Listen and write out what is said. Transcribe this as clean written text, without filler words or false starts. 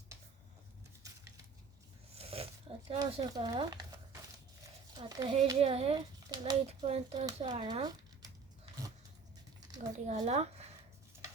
आता असं करा. आता हे जे आहे त्याला इथपर्यंत असं आणा, घडी घाला.